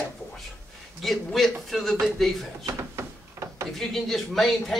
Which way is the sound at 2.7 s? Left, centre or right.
Right.